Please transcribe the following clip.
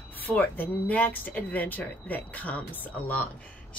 for the next adventure that comes along.